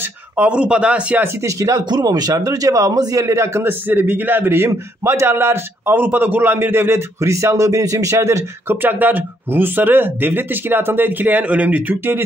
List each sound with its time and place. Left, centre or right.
0.4 s speech: centre
1.2 s speech: right
1.9 s a man's voice: right
3.8 s a man's voice: right